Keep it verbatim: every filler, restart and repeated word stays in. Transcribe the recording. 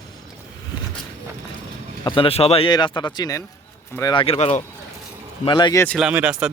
আপনারা সবাই এই রাস্তাটা চিনেন, আমরা এর আগের বারও মেলায় গিয়েছিলাম এই রাস্তা।